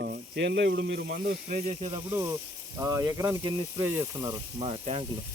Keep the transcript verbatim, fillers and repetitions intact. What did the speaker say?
చేనులో ఇప్పుడు మీరు మందు స్ప్రే చేసేటప్పుడు ఆ, ఎకరానికి ఎన్ని స్ప్రే చేస్తున్నారు మా ట్యాంకులు?